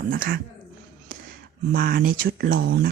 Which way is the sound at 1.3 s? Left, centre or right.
Right.